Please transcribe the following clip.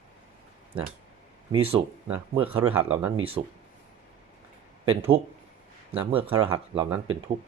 นะ มีสุขนะเมื่อคฤหัสถ์เหล่านั้นมีสุข เป็นทุกข์ นะเมื่อคฤหัสถ์เหล่านั้นเป็นทุกข์